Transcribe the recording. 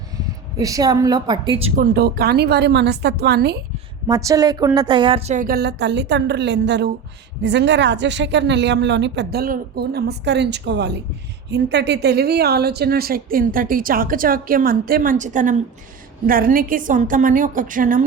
విషయంలో పట్టించుకుంటూ, కానీ వారి మనస్తత్వాన్ని మచ్చలేకుండా తయారు చేయగల తల్లిదండ్రులెందరూ. నిజంగా రాజశేఖర్ నిలయంలోని పెద్దలకు నమస్కరించుకోవాలి. ఇంతటి తెలివి, ఆలోచన శక్తి, ఇంతటి చాకచాక్యం, అంతే మంచితనం ధరణికి సొంతమని ఒక క్షణం.